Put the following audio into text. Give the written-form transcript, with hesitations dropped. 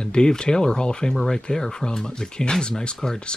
And Dave Taylor, Hall of Famer right there from the Kings. Nice card to